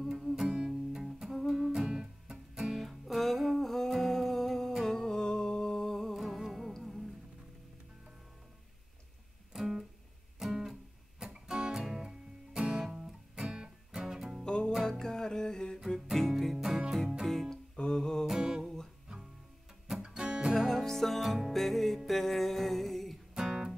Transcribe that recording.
Oh, oh, oh, I gotta hit repeat, repeat, repeat. Oh, love song, baby.